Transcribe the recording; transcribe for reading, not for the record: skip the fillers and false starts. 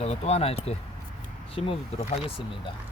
또 하나 이렇게 심어보도록 하겠습니다.